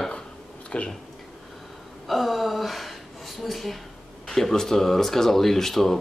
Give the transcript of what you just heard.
Скажи. В смысле? Я просто рассказал Лиле, что